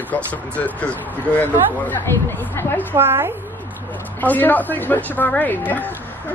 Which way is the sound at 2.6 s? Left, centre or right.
Left.